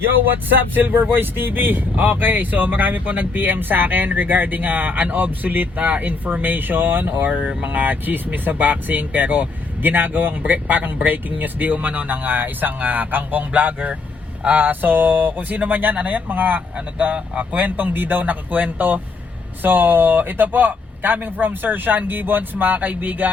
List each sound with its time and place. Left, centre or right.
0.0 s speech: right
7.3 s speech: right